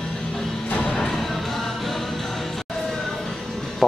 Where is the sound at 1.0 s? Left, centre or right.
Centre.